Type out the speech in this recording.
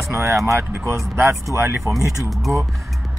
Know where I'm at because that's too early for me to go.